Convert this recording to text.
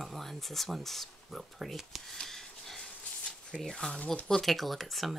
Ones. This one's real pretty. Prettier on. We'll take a look at some.